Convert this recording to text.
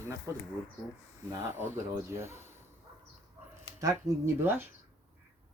Na podwórku, na ogrodzie. Tak? Nigdy nie byłaś?